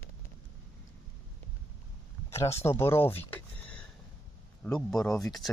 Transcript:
Krasnoborowik lub borowik